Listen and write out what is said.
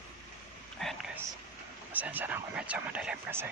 Ayan guys. Pasensya na ako medyo madilim kasi.